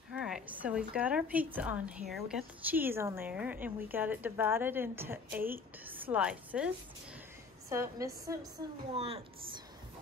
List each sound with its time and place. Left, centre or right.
0.1 s a woman's voice: centre
7.7 s a woman's voice: centre
8.9 s a woman's voice: right